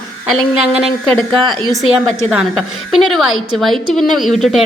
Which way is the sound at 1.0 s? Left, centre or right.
Centre.